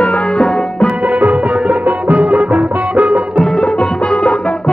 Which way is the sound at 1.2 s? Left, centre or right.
Right.